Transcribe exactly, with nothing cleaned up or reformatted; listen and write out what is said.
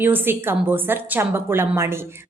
Music composer Champakulam Mani.